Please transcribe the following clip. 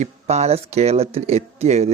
Hippalus കേരളത്തിൽ എത്തിയത്.